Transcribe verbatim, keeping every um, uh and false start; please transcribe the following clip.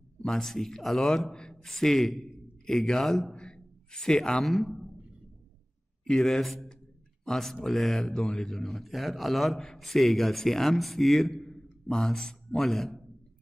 Massique. Alors, C égale C M, il reste masse molaire dans le dénominateur. Alors, C égale C M sur masse molaire.